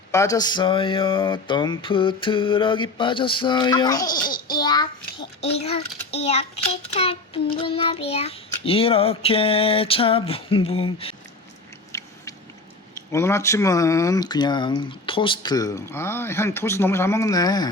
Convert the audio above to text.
빠졌어요. 덤프 트럭이 빠졌어요. 이렇게 차 붕붕합이야. 이렇게 차 붕붕. 오늘 아침은 그냥 토스트. 아, 형 토스트 너무 잘 먹네.